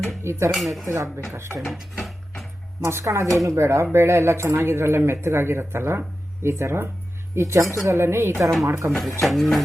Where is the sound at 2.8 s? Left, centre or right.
Right.